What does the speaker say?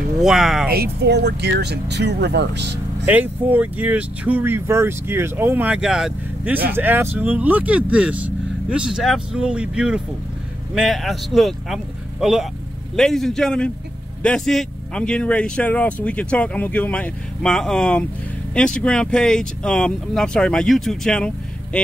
Wow. 8 forward gears and 2 reverse. 8 forward gears, 2 reverse gears. Oh my God. This is absolute. Look at this. This is absolutely beautiful. Man, look, ladies and gentlemen, that's it. I'm getting ready to shut it off so we can talk. I'm gonna give them my Instagram page. I'm sorry, my YouTube channel.